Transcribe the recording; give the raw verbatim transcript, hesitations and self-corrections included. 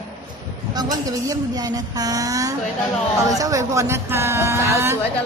ว่างๆจะไปเยี่ยมคุณยายนะคะ สวยตลอด ขอพระเจ้าอวยพรนะคะ สาวสวยต